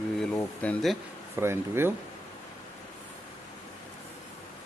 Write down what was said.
We will open the front view.